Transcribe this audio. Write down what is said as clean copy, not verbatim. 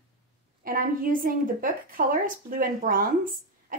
And I'm using the book colors, blue and bronze. I